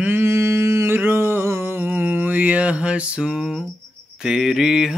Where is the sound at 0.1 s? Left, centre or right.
Right.